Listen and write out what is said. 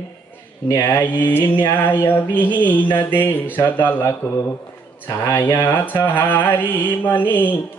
न्यायी न्यायविहीन देश दलको छाया छ हारी मनी।